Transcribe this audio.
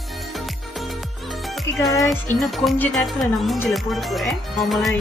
Okay guys, இன்னும் கொஞ்ச நேரத்தில் நான் மூஞ்சில போட போகிறேன். நார்மலாக.